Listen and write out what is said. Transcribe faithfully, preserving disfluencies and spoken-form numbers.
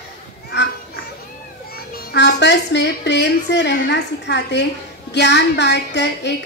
आ, आपस में प्रेम से रहना सिखाते, ज्ञान बांटकर एक।